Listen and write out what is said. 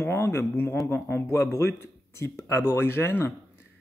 Boomerang en bois brut type aborigène.